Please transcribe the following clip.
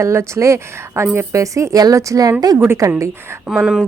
వెళ్ళొచ్చులే అని చెప్పేసి, వెళ్ళొచ్చులే అంటే గుడికండి. మనం.